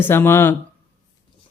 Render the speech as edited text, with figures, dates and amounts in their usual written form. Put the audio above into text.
సమ.